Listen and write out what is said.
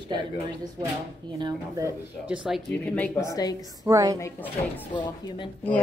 Keep that in mind as well, you know, that just like you can make mistakes, they make mistakes, we're all human. Yeah.